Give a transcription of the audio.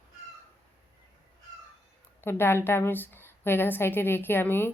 তো ডালটা আমি হয়ে গেছে সাইডে রেখে আমি।